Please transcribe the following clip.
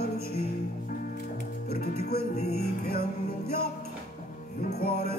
Lucia, per tutti quelli che hanno gli occhi e un cuore.